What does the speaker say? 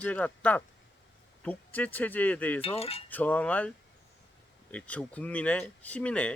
체제가 딱 독재 체제에 대해서 저항할 국민의 시민의.